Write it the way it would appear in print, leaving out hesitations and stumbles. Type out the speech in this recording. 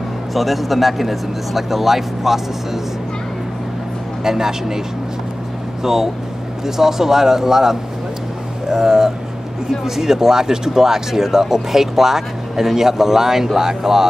So this is the mechanism. This is like the life processes and machinations. So there's also a lot of if you see the black, there's two blacks here, the opaque black, and then you have the line black.